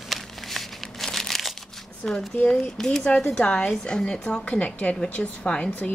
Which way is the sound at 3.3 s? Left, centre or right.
Left.